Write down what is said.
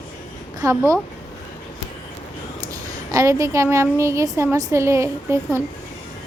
খাবো। আর এদিকে আমি আম নিয়ে গেছি, আমার ছেলে দেখুন।